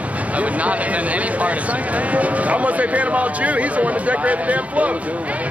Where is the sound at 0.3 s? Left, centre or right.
Right.